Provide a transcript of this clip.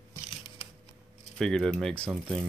Figured I'd make something